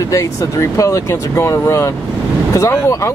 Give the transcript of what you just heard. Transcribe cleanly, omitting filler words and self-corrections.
Candidates that the Republicans are going to run, because I'm